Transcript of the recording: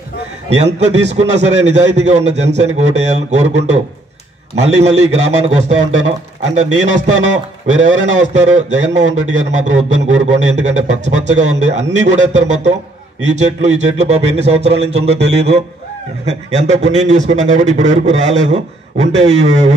ఎంత తీసుకున్నా సరే నిజాయితీగా ఉన్న జనసేనకి ఓటేయాలని కోరుకుంటూ మళ్ళీ మళ్ళీ ఈ గ్రామానికి వస్తూ ఉంటాను. అండ్ నేను వస్తాను, వేరెవరైనా వస్తారు, జగన్మోహన్ రెడ్డి గారిని మాత్రం వద్దని కోరుకోండి. ఎందుకంటే పచ్చ పచ్చగా ఉంది, అన్నీ కూడా ఎత్తారు మొత్తం. ఈ చెట్లు పాప ఎన్ని సంవత్సరాల నుంచి ఉందో తెలియదు, ఎంత పుణ్యం చేసుకున్నాం కాబట్టి ఇప్పటి వరకు రాలేదు. ఉంటే.